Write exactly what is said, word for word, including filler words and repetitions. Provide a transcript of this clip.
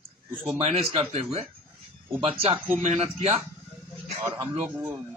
उसको मैनेज करते हुए वो बच्चा खूब मेहनत किया और हम लोग वो।